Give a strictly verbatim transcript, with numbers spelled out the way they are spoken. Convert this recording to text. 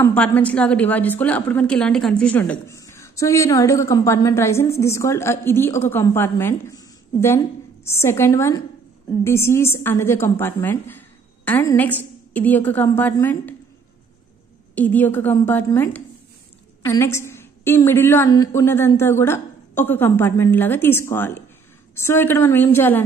Compartments లాగా divide చేసుకోవాలి. అప్పుడు మనకి ఎలాంటి కన్ఫ్యూజన్ ఉండదు. సో ఇది ఆల్రెడీ ఒక కంపార్ట్మెంట్ రాసాను, this called ఇది ఒక compartment. Then second one this is another compartment, and next ఇది ఒక కంపార్ట్మెంట్, ఇది ఒక compartment, and next ఈ మిడిల్లో ఉన్నదంతా కూడా ఒక కంపార్ట్మెంట్ లాగా తీసుకోవాలి. సో ఇక్కడ మనం ఏం చేయాలంటే